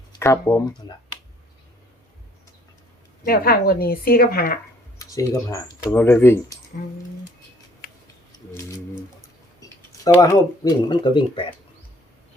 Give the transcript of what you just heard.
ครับผม นั่นล่ะ แนวทางวันนี้4กับ5 4กับ5 สำหรับเลขวิ่ง อืม แต่ว่าเฮาวิ่งมันก็วิ่ง8